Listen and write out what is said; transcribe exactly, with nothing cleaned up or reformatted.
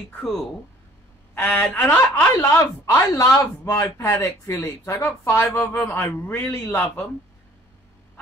Cool. And and I, I love I love my Patek Philippe's. I got five of them. I really love them.